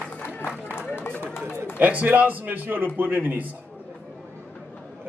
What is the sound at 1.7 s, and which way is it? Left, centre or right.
A man's voice, right.